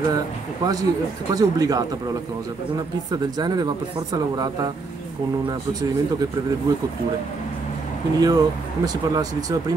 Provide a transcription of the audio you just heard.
È quasi obbligata però la cosa, perché una pizza del genere va per forza lavorata con un procedimento che prevede due cotture. Quindi io, come si diceva prima,